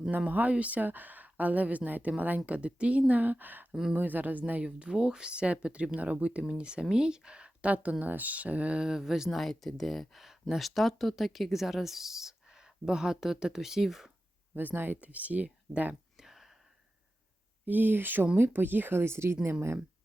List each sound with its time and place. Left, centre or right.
0.3 s a woman's voice: right
3.1 s a woman's voice: right
4.6 s speech: centre
8.8 s speech: centre
9.4 s speech: centre
14.5 s a woman's voice: right
16.1 s a sound: centre
17.7 s speech: right